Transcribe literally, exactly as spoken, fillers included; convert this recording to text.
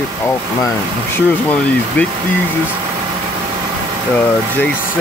Offline. I'm sure it's one of these big fuses, uh, J.